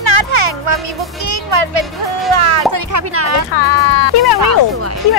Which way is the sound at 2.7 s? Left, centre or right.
Right.